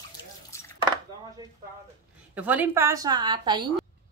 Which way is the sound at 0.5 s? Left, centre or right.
Centre.